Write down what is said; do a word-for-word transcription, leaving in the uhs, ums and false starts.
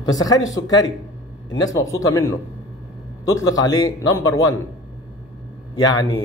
فسخاني السكري الناس مبسوطة منه، تطلق عليه number واحد يعني.